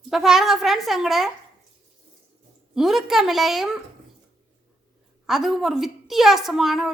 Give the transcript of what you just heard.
இப்போ பாருங்கள் ஃப்ரெண்ட்ஸ், எங்களோட முருக்கமிலையும் அதுவும் ஒரு வித்தியாசமான.